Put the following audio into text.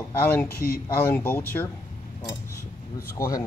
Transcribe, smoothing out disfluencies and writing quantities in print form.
Allen key, Allen bolts here. So let's go ahead and